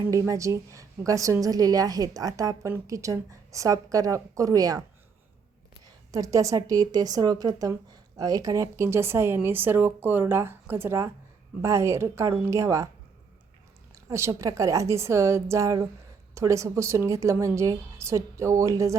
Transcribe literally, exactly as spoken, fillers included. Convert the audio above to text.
भांडी माझी घासून झालेली आहेत. आता आपण किचन साफ करा करूया. तर त्यासाठी ते सर्वप्रथम एका नॅपकिनच्या साहाय्याने सर्व कोरडा कचरा बाहेर काढून घ्यावा. अशा प्रकारे आधी स जाड थोडंसं पुसून घेतलं म्हणजे स्वच्छ ओलं.